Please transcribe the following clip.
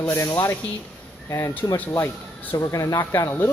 Let in a lot of heat and too much light. So we're going to knock down a little.